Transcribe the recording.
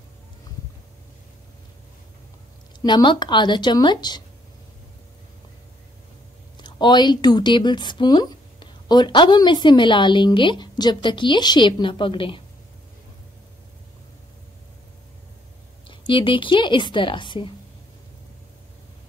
नमक आधा चम्मच, ऑयल 2 टेबलस्पून। और अब हम इसे मिला लेंगे जब तक ये शेप ना पकड़े। ये देखिए इस तरह से।